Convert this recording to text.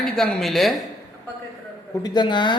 தங்க மயிலு? குட்டி தங்க.